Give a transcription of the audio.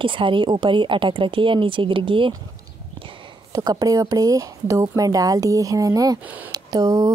कि सारी ऊपर ही अटक रखी है या नीचे गिर गई है। तो कपड़े वपड़े धूप में डाल दिए हैं मैंने। तो।